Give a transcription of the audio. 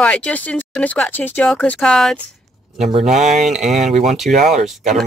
Right, Justin's going to scratch his Joker's card. Number 9, and we won $2. Got our